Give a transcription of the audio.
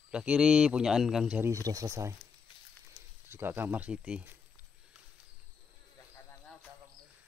Sebelah kiri punyaan Kang Jari sudah selesai. Juga Kang Marsiti.